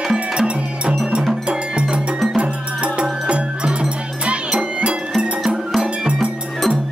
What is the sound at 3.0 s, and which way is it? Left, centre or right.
Music, right.